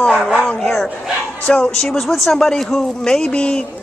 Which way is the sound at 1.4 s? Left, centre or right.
Left.